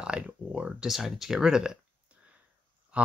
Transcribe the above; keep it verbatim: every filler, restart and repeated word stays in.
Or decided to get rid of it.